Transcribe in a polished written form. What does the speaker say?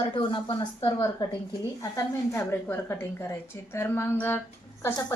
ठेवून आपण अस्तरवर कटिंग केली, आता मेन फॅब्रिकवर कटिंग करायची. तर मग कशा